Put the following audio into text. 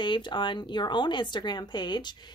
Saved on your own Instagram page.